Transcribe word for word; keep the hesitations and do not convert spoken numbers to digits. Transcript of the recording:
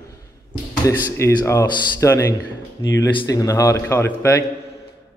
This is our stunning new listing in the heart of Cardiff Bay.